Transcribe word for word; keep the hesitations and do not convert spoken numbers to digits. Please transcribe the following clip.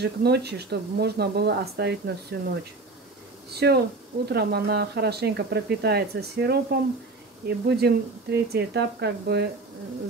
К ночи, чтобы можно было оставить на всю ночь. Все, утром она хорошенько пропитается сиропом. И будем третий этап как бы.